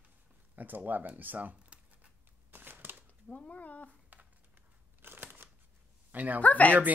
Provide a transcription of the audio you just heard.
That's 11, so. One more off. I know. Perfect.